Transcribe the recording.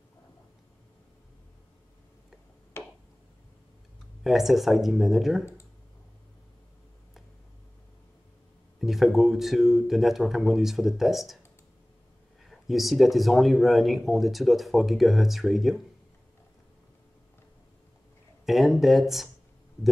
SSID manager. And if I go to the network I'm going to use for the test, you see that it's only running on the 2.4 gigahertz radio, and that the